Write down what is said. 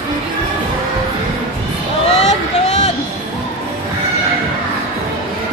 Go on, go on.